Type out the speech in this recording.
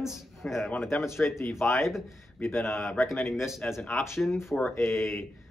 I want to demonstrate the Vibe. We've been recommending this as an option for a